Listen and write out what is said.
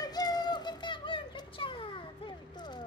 You get that one. Good job. Very good.